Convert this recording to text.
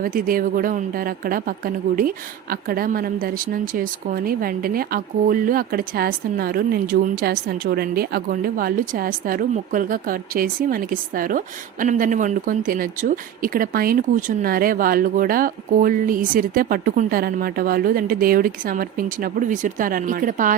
పార్వతీదేవి కూడా ఉంటారు అక్కడ పక్కన గుడి. అక్కడ మనం దర్శనం చేసుకొని వెంటనే ఆ కోళ్ళు అక్కడ చేస్తున్నారు. నేను జూమ్ చేస్తాను చూడండి. అగోండి వాళ్ళు చేస్తారు, ముక్కలుగా కట్ చేసి మనకిస్తారు. మనం దాన్ని వండుకొని తినొచ్చు. ఇక్కడ పైన కూర్చున్నారే వాళ్ళు కూడా కోళ్ళని ఇసిరితే పట్టుకుంటారనమాట వాళ్ళు. అంటే దేవుడికి సమర్పించినప్పుడు విసురుతారనమాట. ఇక్కడ.